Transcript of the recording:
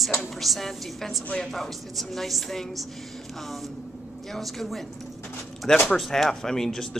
7%. Defensively, I thought we did some nice things. Yeah, it was a good win. That first half, I mean, just the